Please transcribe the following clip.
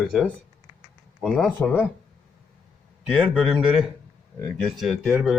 Vereceğiz. Ondan sonra diğer bölümleri geçeceğiz. Diğer bölüm.